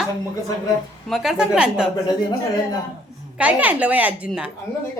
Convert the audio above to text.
मकर संक्रांत. मकर संक्रांत. भेटायचे ना सगळ्यांना. काय काय आणलं बाई आजींना? आणलं नाही.